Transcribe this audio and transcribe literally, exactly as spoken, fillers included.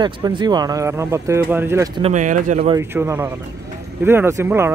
Expensive ആണ്, കാരണം പത്ത് പതിനഞ്ച് ലക്ഷത്തിന്റെ മേലെ ചിലവഴിച്ചു എന്നാണ് പറഞ്ഞത്. ഇത് കണ്ടോ, സിമ്പിളാണ്.